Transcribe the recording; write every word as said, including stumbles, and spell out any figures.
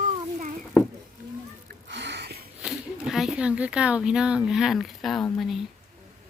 ขายเครื่องคือเก่าพี่น้องอยู่ห้านคือเก่ามานี่